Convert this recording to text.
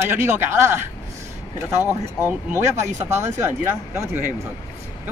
買咗呢個架啦。其實當我唔好128蚊燒銀紙啦，咁條氣唔順。咁。